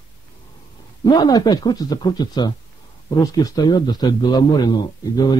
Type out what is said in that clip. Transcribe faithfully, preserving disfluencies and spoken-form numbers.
Ну, она опять крутится, крутится. Русский встает, достает Беломорину и говорит.